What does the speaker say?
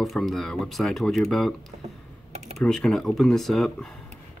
From the website I told you about. Pretty much going to open this up.